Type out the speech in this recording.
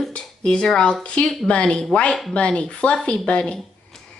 These are all cute bunny, white bunny, fluffy bunny.